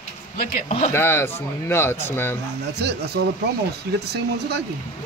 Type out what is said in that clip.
Look at all. That's nuts, man. And that's it. That's all the promos. You get the same ones that I do.